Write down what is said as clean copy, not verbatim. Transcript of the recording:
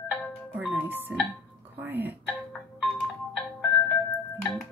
Or nice and quiet.